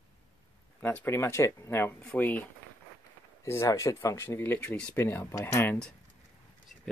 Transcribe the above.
And that's pretty much it. Now, this is how it should function. If you literally spin it up by hand, see a bit